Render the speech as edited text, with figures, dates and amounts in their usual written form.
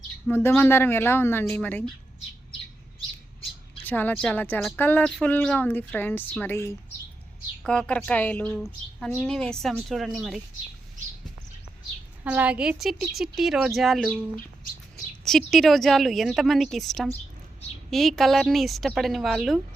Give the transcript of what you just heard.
ముద్దమందారం ఎలా ఉందండి మరి? చాలా చాలా చాలా కలర్ఫుల్గా ఉంది ఫ్రెండ్స్. మరి కాకరకాయలు అన్నీ వేసాం చూడండి మరి. అలాగే చిట్టి చిట్టి రోజాలు, చిట్టి రోజాలు ఎంతమందికి ఇష్టం? ఈ కలర్ని ఇష్టపడని వాళ్ళు.